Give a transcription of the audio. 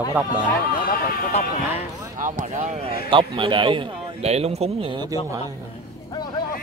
Có tóc đâu. Có tóc mà. Không, hồi đó là tóc mà để lúng phúng vậy chứ không phải.